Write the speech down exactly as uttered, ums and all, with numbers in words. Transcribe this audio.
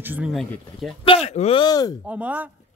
Uch yuz mingdan ketdi aka. Ey! Ammo.